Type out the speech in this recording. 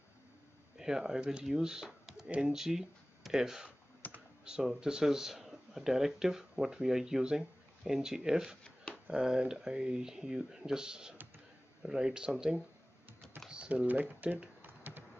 Here I will use ngIf. So this is a directive what we are using, ngIf, and I just write something selected.